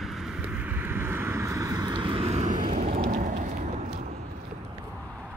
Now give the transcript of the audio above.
(no speech)